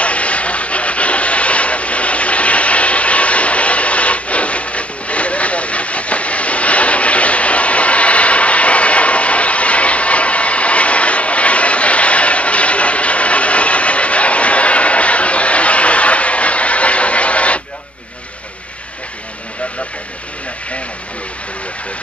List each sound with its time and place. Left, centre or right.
0.0 s wood: left